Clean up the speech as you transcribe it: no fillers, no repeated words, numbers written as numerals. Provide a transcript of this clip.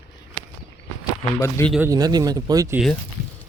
બધી જ હજી નદીમાં પહોંચી છે.